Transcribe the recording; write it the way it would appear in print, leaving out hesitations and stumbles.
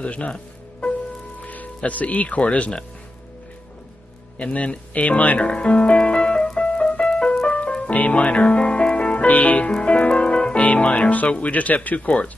There's not. That's the E chord, isn't it? And then A minor, A minor, E, A minor. So we just have two chords.